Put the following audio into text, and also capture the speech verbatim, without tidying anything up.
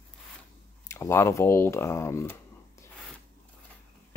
A lot of old um,